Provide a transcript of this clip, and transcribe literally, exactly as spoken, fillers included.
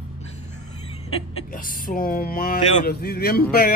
Ya su madre, los bien pegados.